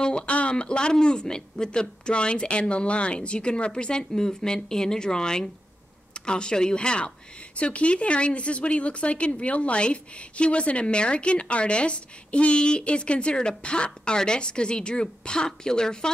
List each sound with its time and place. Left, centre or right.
0.0 s a woman's voice: left